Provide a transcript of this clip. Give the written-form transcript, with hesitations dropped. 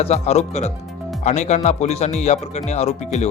आरोप करत अनेकांना पोलिसांनी या प्रकरणी आरोपी केले.